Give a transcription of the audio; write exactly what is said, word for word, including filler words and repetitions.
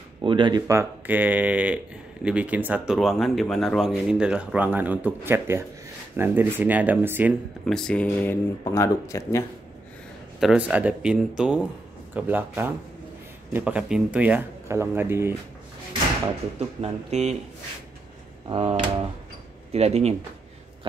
Udah dipakai, dibikin satu ruangan, di mana ruang ini adalah ruangan untuk cat ya. Nanti di sini ada mesin, mesin pengaduk catnya. Terus ada pintu ke belakang. Ini pakai pintu ya, kalau nggak ditutup nanti uh, tidak dingin.